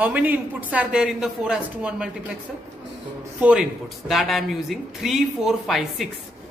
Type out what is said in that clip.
How many inputs are there in the 4:1 multiplexer? 4 inputs that I am using, 3, 4, 5, 6.